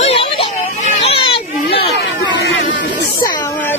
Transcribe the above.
Sama.